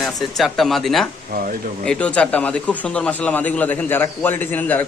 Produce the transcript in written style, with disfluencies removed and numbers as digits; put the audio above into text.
আছে চারটা মাদি না? হ্যাঁ, এটাও। এটাও চারটা মাদি, খুব সুন্দর মাশাআল্লাহ মাদিগুলো দেখেন। যারা কোয়ালিটি চিনেন, যারা।